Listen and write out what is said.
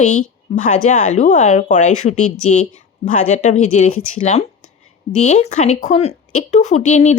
এই ভাজা আলু আর কড়াইশুঁটির যে ভাজাটা ভেজে রেখেছিলাম দিয়ে খানিকক্ষণ একটু ফুটিয়ে নিলে।